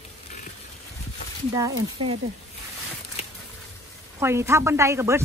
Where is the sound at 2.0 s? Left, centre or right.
Centre.